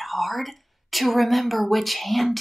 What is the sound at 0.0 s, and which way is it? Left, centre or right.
A woman's voice, centre.